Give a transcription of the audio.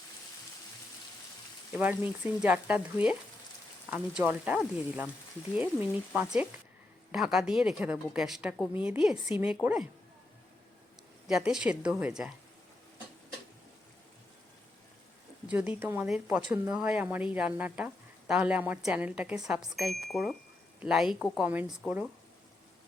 এবার মিক্সিং জারটা ধুয়ে আমি জলটা দিয়ে দিলাম। দিয়ে মিনিট 5 ঢাকা দিয়ে রেখে দেবো, গ্যাসটা কমিয়ে দিয়ে সিমে করে, যাতে সেদ্ধ হয়ে যায়। যদি তোমাদের পছন্দ হয় আমার এই রান্নাটা, তাহলে আমার চ্যানেলটাকে সাবস্ক্রাইব করো, লাইক ও কমেন্টস করো।